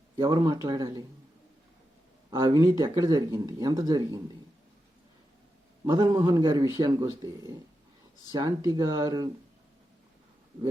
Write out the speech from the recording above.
ఎవరు మాట్లాడాలి? ఆ అవినీతి ఎక్కడ జరిగింది, ఎంత జరిగింది? మదన్ మోహన్ గారి విషయానికి వస్తే శాంతి గారు.